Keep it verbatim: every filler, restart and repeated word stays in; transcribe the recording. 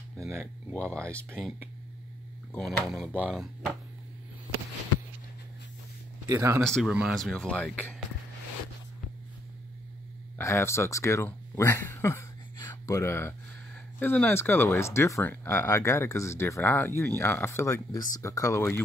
And that guava ice pink going on on the bottom. It honestly reminds me of like a half-suck Skittle. But uh, it's a nice colorway. It's different. I, I got it because it's different. I you I feel like this a colorway you.